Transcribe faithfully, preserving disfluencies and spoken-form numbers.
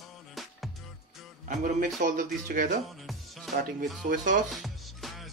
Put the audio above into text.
I'm gonna mix all of these together, starting with soy sauce.